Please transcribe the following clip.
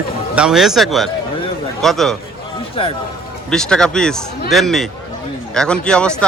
দাম হয়েছে একবার? কত? 20 টাকা পিস। দেননি? এখন কি অবস্থা?